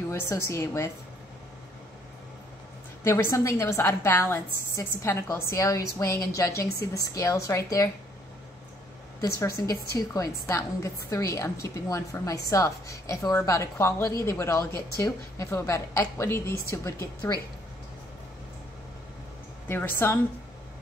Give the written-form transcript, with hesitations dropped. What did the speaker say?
Associate with. There was something that was out of balance. Six of Pentacles. See how he's weighing and judging? See the scales right there? This person gets 2 coins. That one gets 3. I'm keeping one for myself. If it were about equality, they would all get 2. If it were about equity, these two would get 3. There were some